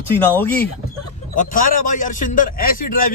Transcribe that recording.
ना होगी। और थारा भाई अर्शिंदर ऐसी ड्राइविंग।